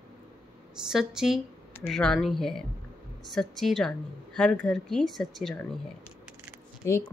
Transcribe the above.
सच्ची रानी है, सच्ची रानी, हर घर की सच्ची रानी है। एक।